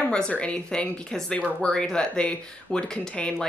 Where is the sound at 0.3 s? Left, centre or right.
Left.